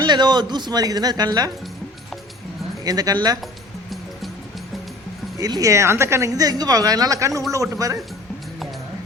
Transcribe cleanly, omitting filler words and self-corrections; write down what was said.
கண்ணில் ஏதோ தூசு மாதிரி இருக்குதுன்னா கண்ணில், எந்த கண்ணில் இல்லையே, அந்த கண்ணு இங்கே பாரு, நல்லா கண்ணு உள்ளே விட்டு பாரு.